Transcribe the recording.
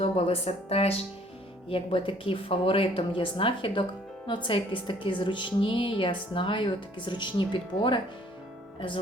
Сподобалося теж, якби такий фаворитом є знахідок. Ну, це якісь такі зручні, я знаю, такі зручні підбори.